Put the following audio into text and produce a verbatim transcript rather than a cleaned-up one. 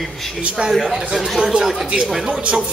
Het spuien en de grote. Het is nog nooit zo.